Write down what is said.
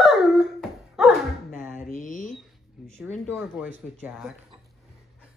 Maddie, use your indoor voice with Jack.